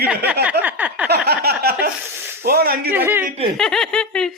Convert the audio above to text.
போன அங்கே.